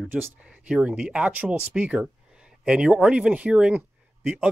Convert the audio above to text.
You're just hearing the actual speaker, and you aren't even hearing the